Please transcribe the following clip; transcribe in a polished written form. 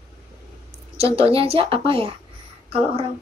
Contohnya aja apa ya? Kalau orang